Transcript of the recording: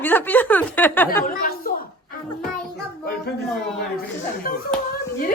미나 삐졌는데. 엄마 이거 빨리 편지 쓰고 빨리 편지 쓰고.